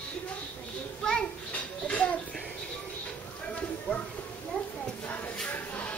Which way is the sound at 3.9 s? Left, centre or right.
Left.